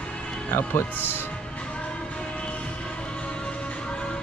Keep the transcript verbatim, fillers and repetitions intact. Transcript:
Outputs.